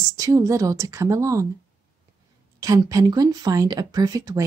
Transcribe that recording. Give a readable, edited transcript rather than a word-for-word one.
Too little to come along. Can Penguin find a perfect way?